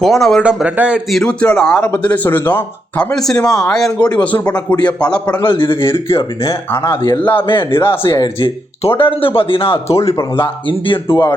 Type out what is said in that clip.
போன வருடம் 2024 ஆரம்பத்திலே சொல்லியிருந்தோம், தமிழ் சினிமா 1000 கோடி வசூல் பண்ணக்கூடிய பல படங்கள் இதுக்கு இருக்குது அப்படின்னு. ஆனால் அது எல்லாமே நிராசை ஆயிடுச்சு. தொடர்ந்து பார்த்தீங்கன்னா தோல்வி படங்கள் தான். இந்தியன் 2.